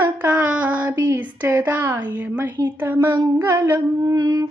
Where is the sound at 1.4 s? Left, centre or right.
Right.